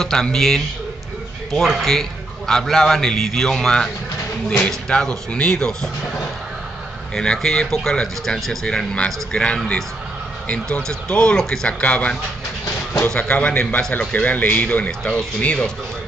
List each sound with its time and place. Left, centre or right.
0.0 s a man's voice: centre
7.2 s a man's voice: centre
14.9 s speech: centre